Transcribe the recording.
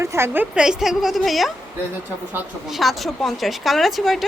থাকবে। প্রাইস থাকবে কত ভাইয়া? প্রাইস হচ্ছে আপু 750। 750। কালার আছে কয়টা?